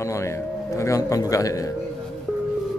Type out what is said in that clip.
Wong ya. Kon buka sik ya.